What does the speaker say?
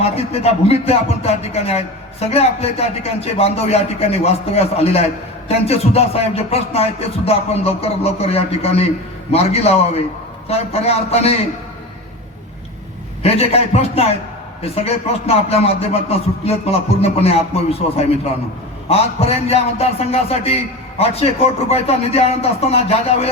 मातीतले, त्या भूमीतले आपण त्या ठिकाणी आहेत. सगळे आपले त्या ठिकाणचे बांधव या ठिकाणी वास्तव्यास आलेले आहेत. त्यांचे सुद्धा साहेब जे प्रश्न आहेत ते सुद्धा आपण लवकरात लवकर या ठिकाणी मार्गी लावावे. साहेब, खऱ्या अर्थाने हे जे काही प्रश्न आहेत, हे सगळे प्रश्न आपल्या माध्यमातून सुटलेत, मला पूर्णपणे आत्मविश्वास आहे. मित्रांनो, आजपर्यंत या मतदारसंघासाठी 800 कोटी रुपयाचा निधी आणत असताना ज्या ज्या वेळेस